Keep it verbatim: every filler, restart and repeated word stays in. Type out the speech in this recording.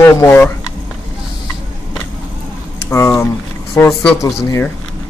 Four more, um, four filters in here.